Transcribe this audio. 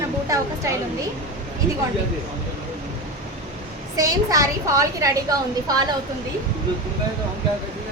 బూటా ఒక స్టైల్ ఉంది. ఇదిగోండి, సేమ్ శారీ ఫాల్కి రెడీగా ఉంది, ఫాల్ అవుతుంది.